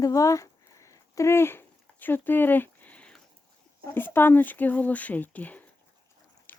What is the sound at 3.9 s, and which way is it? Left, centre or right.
Speech, left.